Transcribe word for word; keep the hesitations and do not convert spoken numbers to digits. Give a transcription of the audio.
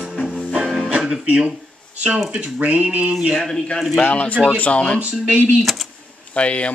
To the field. So if it's raining, you have any kind of issues, you're gonna Balance works on it. get clumps and maybe A M.